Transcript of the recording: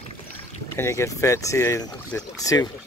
And you get fed to the two.